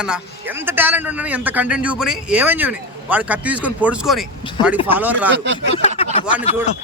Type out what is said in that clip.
అన్న ఎంత టాలెంట్ ఉండని, ఎంత కంటెంట్ చూపని, ఏమని చూపని, వాడు కత్తి తీసుకొని పొడుచుకొని వాడికి ఫాలోవర్ రారు. వాడిని చూడ.